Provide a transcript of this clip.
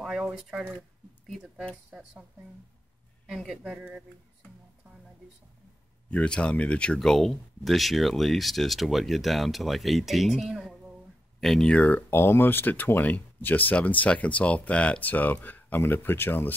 I always try to be the best at something and get better every single time I do something. You were telling me that your goal, this year at least, is to what, get down to like 18? 18 or lower. And you're almost at 20, just 7 seconds off that. So I'm going to put you on the